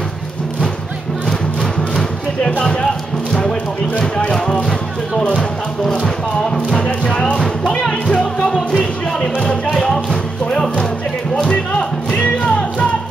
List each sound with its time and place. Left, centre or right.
1.6 s music: centre
8.1 s music: left
9.7 s music: centre
12.2 s music: left